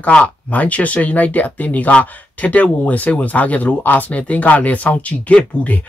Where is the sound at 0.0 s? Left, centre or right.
Left.